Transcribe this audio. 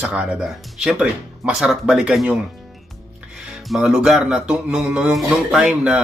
Sa Canada. Siyempre, masarap balikan yung mga lugar na nung time na.